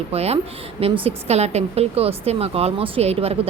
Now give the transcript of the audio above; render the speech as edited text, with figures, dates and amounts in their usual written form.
వెళ్ళిపోయాం. మేము 6 కలా టెంపుల్కి వస్తే మాకు ఆల్మోస్ట్ 8 వరకు.